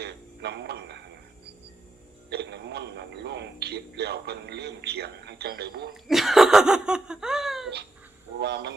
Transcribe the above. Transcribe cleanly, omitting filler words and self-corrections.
ขน้ำมนต์นะ เลขน้ำมนต์นั่นลงคลิปแล้วเพิ่นลืมเขียนจังได๋บุ เพราะว่ามั